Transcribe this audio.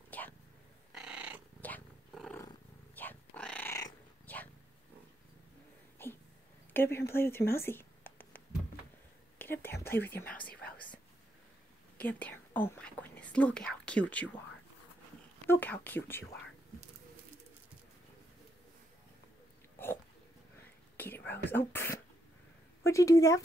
Yeah. Yeah. Yeah. Yeah. Hey, get up here and play with your mousey. Get up there and play with your mousey, Rose. Get up there. Oh my goodness, look how cute you are. Look how cute you are. Oh, get it, Rose. Oh, pff. What'd you do that